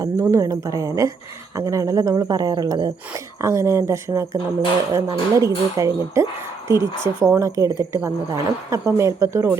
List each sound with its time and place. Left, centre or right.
0.0 s speech: right
3.4 s a woman's voice: right